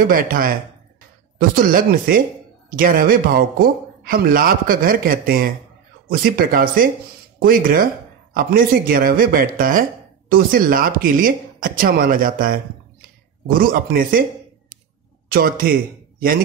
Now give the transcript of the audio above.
बैठा है। दोस्तों, लग्न से 11वें भाव को हम लाभ का घर कहते हैं। उसी प्रकार से कोई ग्रह अपने से 11वें बैठता है तो उसे लाभ के लिए अच्छा माना जाता है। गुरु अपने से चौथे यानी